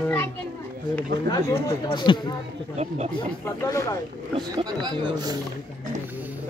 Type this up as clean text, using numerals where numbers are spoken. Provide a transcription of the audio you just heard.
अगर बोलना।